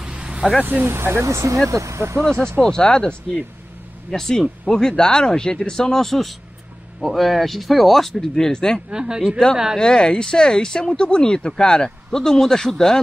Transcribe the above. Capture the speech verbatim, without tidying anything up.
Agradecimento para todas as pousadas que, assim, convidaram a gente. Eles são nossos... É, a gente foi hóspede deles, né? Uhum, então, verdade. É, isso é, isso é muito bonito, cara. Todo mundo ajudando.